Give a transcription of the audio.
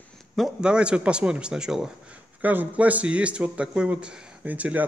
Ну, давайте вот посмотрим сначала. В каждом классе есть вот такой вот вентилятор.